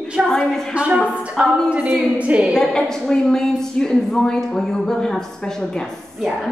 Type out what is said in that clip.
Just afternoon tea. That actually means you invite or you will have special guests. Yeah.